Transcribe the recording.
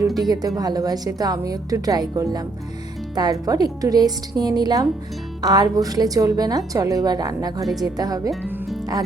রুটি খেতে ভালোবাসে, তো আমিও একটু ট্রাই করলাম। তারপর একটু রেস্ট নিয়ে নিলাম, আর বসলে চলবে না, চলো এবার রান্নাঘরে যেতে হবে।